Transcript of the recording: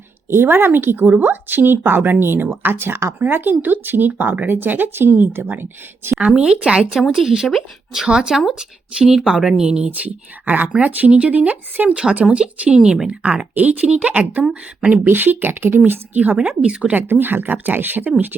এবার আমি কি করব, চিনির পাউডার নিয়ে নেব। আচ্ছা, আপনারা কিন্তু চিনির পাউডারের জায়গায় চিনি নিতে পারেন। আমি এই চায়ের চামচের হিসাবে 6 চামচ চিনির পাউডার নিয়ে নিয়েছি। আর আপনারা চিনি যদি নেন সেম 6 চামচই চিনি নেবেন। আর এই চিনিটা একদম মানে বেশি ক্যাটক্যাটে মিষ্টি হবে না, বিস্কুট একদমই হালকা চায়ের সাথে মিষ্টি।